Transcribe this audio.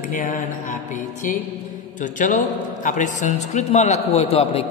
જ્ઞાન આપે છે. તો ચલો, આપણે સંસ્કૃતમાં લખવું હોય તો આપણે.